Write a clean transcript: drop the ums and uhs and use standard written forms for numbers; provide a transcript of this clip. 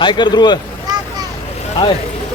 हाय कर ध्रुव, हाय.